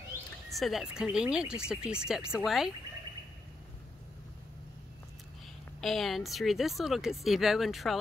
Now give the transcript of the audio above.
So that's convenient, just a few steps away. And through this little gazebo and trellis.